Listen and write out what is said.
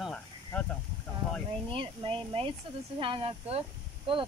上来，它要长花芽。每年每一次都是像那割了。